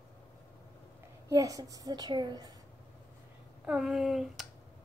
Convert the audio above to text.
Yes, it's the truth.